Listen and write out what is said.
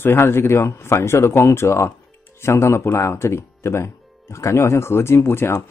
所以它的这个地方反射的光泽啊，相当的不赖啊，这里对不对？感觉好像合金部件啊。